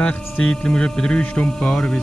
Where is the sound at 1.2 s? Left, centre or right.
Left.